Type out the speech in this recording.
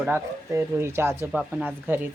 ते रुहीचे आजोबा पण आज घरीच.